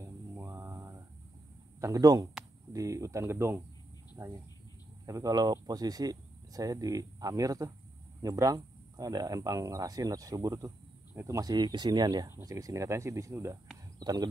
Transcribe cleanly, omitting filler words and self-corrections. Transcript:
Muara Hutan Gedong, di hutan Gedong katanya. Tapi kalau posisi saya di Amir tuh nyebrang kan ada empang Rasin atau Subur tuh, itu masih kesinian ya, masih kesini katanya sih di sini udah hutan Gedong.